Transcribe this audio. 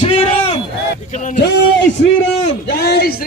Sriram, Jai Sriram, Jai Shri.